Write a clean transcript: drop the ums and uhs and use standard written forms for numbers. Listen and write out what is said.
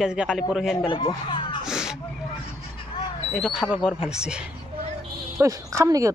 আজকে কালি পৰহি আনিব লাগিব। এইটো খাব বৰ ভাল হৈছে। ঐ, খাম নেকি?